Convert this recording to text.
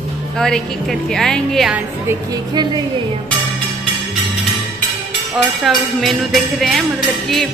और एक एक करके आएंगे। आंसी देखिए खेल रही है यहाँ पर, और सब मेनू देख रहे हैं, मतलब कि।